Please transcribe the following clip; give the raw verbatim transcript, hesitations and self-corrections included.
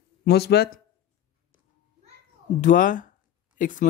مثبت دوه x.